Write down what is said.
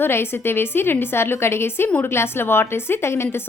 Rice అయితే వేసి 2 సార్లు కడిగేసి 3 గ్లాసుల వాటర్ వేసి తగినంత.